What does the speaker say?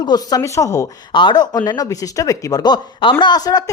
গোস্বামী সহ আরও অন্যান্য বিশিষ্ট ব্যক্তিবর্গ। আমরা আশা রাখতে